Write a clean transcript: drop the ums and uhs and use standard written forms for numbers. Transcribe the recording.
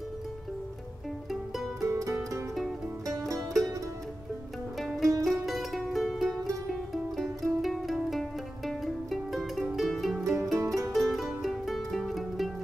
(no speech)